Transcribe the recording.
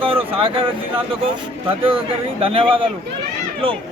ఒక్కరు సహకరించినందుకు ప్రతి ఒక్కరికి ధన్యవాదాలు. ఇట్లు.